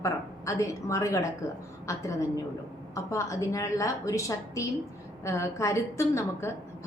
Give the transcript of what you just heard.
അത് മറികടക്കുക, അത്ര തന്നെയുള്ളൂ. അപ്പോൾ അതിനുള്ള ഒരു ശക്തിയും കരുത്തും നമുക്ക്.